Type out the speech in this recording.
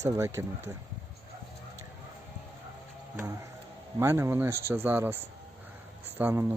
Викинути. У мене вони ще зараз станом на